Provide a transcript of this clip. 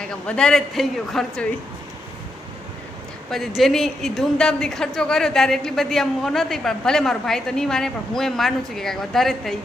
વધારે જ થઈ ગયો ખર્ચો એ. પછી જેની એ ધૂમધામથી ખર્ચો કર્યો ત્યારે એટલી બધી આમ ન થઈ, પણ ભલે મારો ભાઈ તો નહીં માને, પણ હું એમ માનું છું કે કાંઈક વધારે જ થઈ.